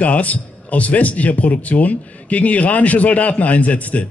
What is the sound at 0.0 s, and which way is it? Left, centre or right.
A man's voice, left.